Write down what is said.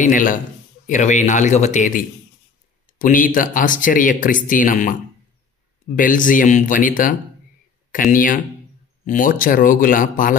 నెల 24వ తేదీ పునీత ఆశ్చర్య క్రిస్తీనమ్మ, బెల్జియం వనిత, కన్య, మోర్చ రోగుల పాల.